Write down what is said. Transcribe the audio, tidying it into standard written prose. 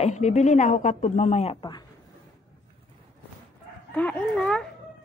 Bibili na ako cat food mamaya pa. Kain na.